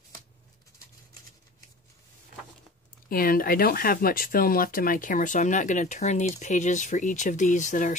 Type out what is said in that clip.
And I don't have much film left in my camera, so I'm not going to turn these pages for each of these that are